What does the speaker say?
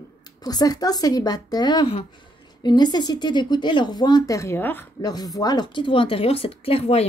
Pour certains célibataires, une nécessité d'écouter leur voix intérieure, leur voix, leur petite voix intérieure, cette clairvoyance.